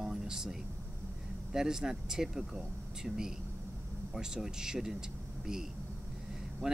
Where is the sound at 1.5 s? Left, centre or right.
Centre.